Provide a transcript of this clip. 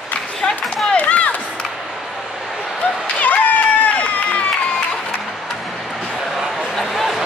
Strike the pose.